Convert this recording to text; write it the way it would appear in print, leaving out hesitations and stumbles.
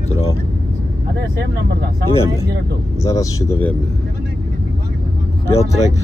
Jutro. Nie wiemy. Zaraz się dowiemy. Piotrek.